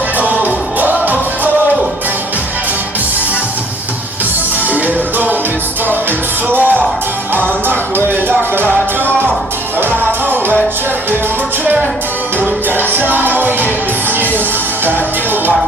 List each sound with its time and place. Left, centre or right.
0.4 s music: right
4.7 s music: right
6.5 s music: right
9.8 s music: right
11.6 s music: right